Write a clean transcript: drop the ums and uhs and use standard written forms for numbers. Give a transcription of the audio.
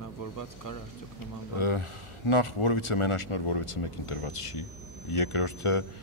Պայմանավորված կար արդյոք նման բան։ Նախ, որևիցե մենաշնորհ որևիցե մեկին տրված չի։ Երկրորդը,